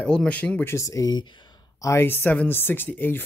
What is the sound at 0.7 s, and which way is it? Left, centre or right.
Speech, left.